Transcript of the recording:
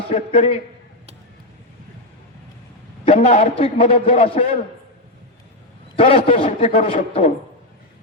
शेतकरी त्यांना आर्थिक मदत जर असेल तरच तो शेती करू शकतो.